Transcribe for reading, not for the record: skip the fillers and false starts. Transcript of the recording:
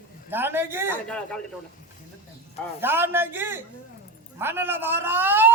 ஜானகி. ஜானகி மணல வாரா.